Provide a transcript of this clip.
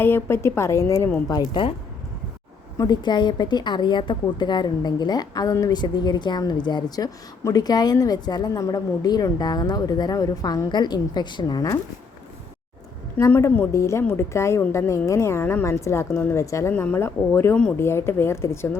പറ്റി പറയുന്നതിന് മുമ്പായിട്ട് മുടിക്കായെപ്പറ്റി അറിയാത്ത കൂട്ടുകാരുണ്ടെങ്കിൽ അതൊന്ന് വിശദീകരിക്കാമെന്ന് വിചാരിച്ചു. മുടിക്കായെന്ന് വെച്ചാൽ നമ്മുടെ മുടിയിലുണ്ടാകുന്ന ഒരുതരം ഒരു ഫംഗൽ ഇൻഫെക്ഷനാണ്. നമ്മുടെ മുടിയിൽ മുടിക്കായ ഉണ്ടെന്ന് എങ്ങനെയാണ് മനസ്സിലാക്കുന്നതെന്ന് വെച്ചാൽ നമ്മൾ ഓരോ മുടിയായിട്ട് വേർതിരിച്ചൊന്ന്